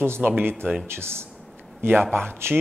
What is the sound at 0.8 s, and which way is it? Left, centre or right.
Speech, right.